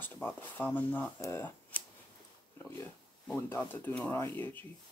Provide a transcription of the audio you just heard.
Asked about the fam and that, you know, your mum and dad, they're doing alright, yeah, gee.